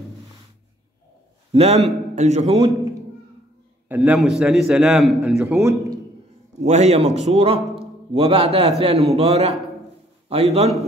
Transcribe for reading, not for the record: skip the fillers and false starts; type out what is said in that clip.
لام الجحود، اللام الثالثة لام الجحود، وهي مكسورة وبعدها فعل مضارع أيضا.